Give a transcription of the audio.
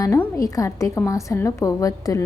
మనం ఈ కార్తీక మాసంలో కొవ్వొత్తులు.